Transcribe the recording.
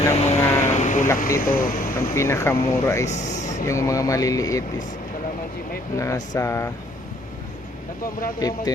Ng mga bulak dito, ang pinakamura is yung mga maliliit is nasa 15.